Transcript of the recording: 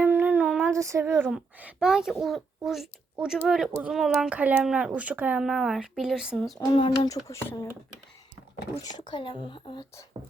Kalemleri normalde seviyorum. Belki ucu böyle uzun olan kalemler, uçlu kalemler var bilirsiniz. Onlardan çok hoşlanıyorum. Uçlu kalem, evet.